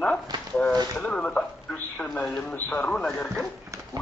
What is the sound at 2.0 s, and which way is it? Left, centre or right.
Speech, centre.